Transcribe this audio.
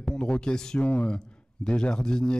Répondre aux questions des jardiniers.